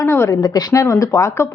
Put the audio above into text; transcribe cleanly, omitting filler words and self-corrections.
இந்த கிருஷ்ணர் வந்து பார்க்க.